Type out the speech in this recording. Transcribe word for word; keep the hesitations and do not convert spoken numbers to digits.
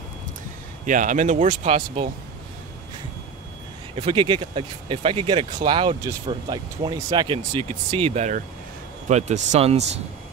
Yeah, I'm in the worst possible. If we could get, if I could get a cloud just for like twenty seconds so you could see better, but the sun's.